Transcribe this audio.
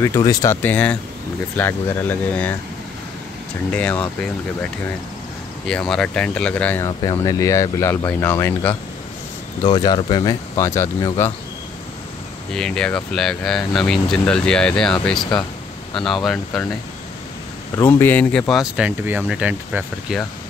भी टूरिस्ट आते हैं, उनके फ्लैग वगैरह लगे हुए हैं, झंडे हैं वहाँ पे उनके बैठे हुए हैं। ये हमारा टेंट लग रहा है यहाँ पे, हमने लिया है, बिलाल भाई नाम है इनका, 2000 रुपये में 5 आदमियों का। ये इंडिया का फ्लैग है। नवीन जिंदल जी आए थे यहाँ पे इसका अनावरण करने। रूम भी है इनके पास, टेंट भी, हमने टेंट प्रेफर किया।